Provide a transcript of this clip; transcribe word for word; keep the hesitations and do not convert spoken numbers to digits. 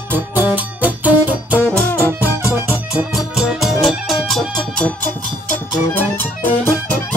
(no speech)